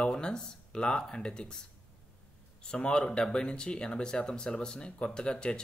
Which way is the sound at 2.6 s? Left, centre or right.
Centre.